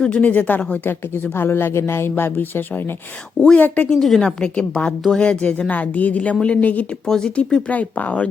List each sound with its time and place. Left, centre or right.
0.0 s speech: left
0.9 s speech: left
3.5 s speech: left
3.8 s a woman's voice: centre; by 6.8 s left
7.0 s speech: centre